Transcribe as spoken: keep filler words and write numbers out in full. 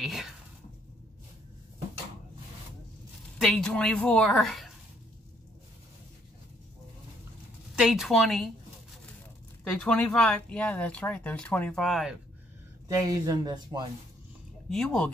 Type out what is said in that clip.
Day twenty-four. Day twenty. Day twenty-five. Yeah, that's right. There's twenty-five days in this one. You will